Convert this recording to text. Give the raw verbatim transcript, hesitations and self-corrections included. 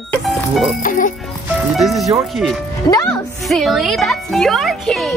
This is your key. No, silly, that's your key.